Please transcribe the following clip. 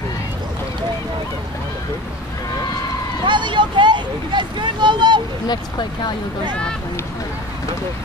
Kylie, you okay? You guys good, Lolo? Next play, Cal, you'll go off.